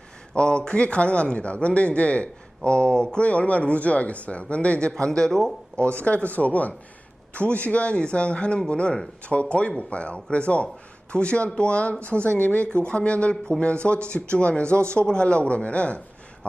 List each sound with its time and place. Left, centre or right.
0.3 s speech: centre
4.9 s speech: centre
5.7 s speech: left